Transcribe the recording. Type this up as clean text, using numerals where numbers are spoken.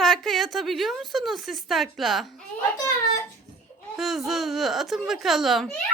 Arkaya atabiliyor musunuz siz takla? Atarız. Hızlı hızlı atın bakalım.